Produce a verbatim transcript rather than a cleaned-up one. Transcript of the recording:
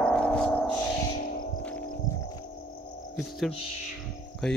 Gittim.